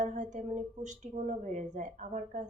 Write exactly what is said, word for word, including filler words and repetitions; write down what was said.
হয় তেমনি পুষ্টিগুণও বেড়ে যায়। আমার কাছে।